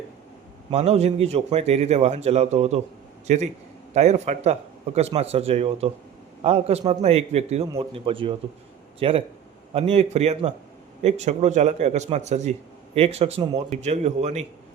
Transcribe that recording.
માનવ જિંદગી જોખમાય તે રીતે વાહન ચલાવતો હતો, જેથી ટાયર ફાટતા અકસ્માત સર્જાયો હતો. આ અકસ્માતમાં એક વ્યક્તિનું મોત નીપજ્યું હતું, જ્યારે અન્ય એક ફરિયાદમાં એક છકડો ચાલકે અકસ્માત સર્જી એક શખ્સનું મોત નિપજાવ્યું હોવાની.